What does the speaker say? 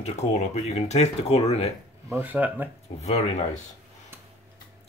To cola, but you can taste the cola in it. Most certainly. Very nice.